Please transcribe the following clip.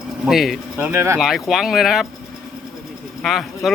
นี่ เติมได้ปะ หลายควังเลยนะครับ อ่ะสรุป